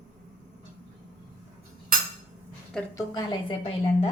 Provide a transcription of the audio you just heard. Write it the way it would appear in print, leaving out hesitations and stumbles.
तर तूप घालायचं आहे पहिल्यांदा.